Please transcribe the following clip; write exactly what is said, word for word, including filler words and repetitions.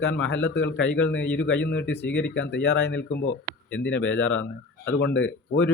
മഹല്ലത്തുകൾ കൈകൾ ഇരു കൈയും നീട്ടി സ്വീകരിക്കാൻ തയ്യാറായി നിൽക്കുമ്പോൾ എന്തിനെ ബേജാറാന്ന്? അതുകൊണ്ട് ഒരു.